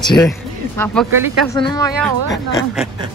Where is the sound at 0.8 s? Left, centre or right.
Centre.